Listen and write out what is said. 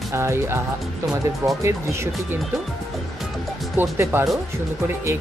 তোমাদের বকের দৃশ্যটি কিন্তু করতে পারো সুন্দর করে।